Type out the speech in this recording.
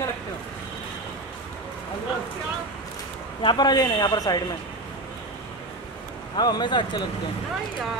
लगते हो। यहाँ पर आ जाइए ना, यहाँ पर साइड में। आप हमेशा अच्छे लगते हैं। नहीं यार।